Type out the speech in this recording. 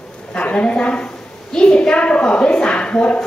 ตัดแล้วนะจ๊ะ29 ประกอบด้วย 3 พจน์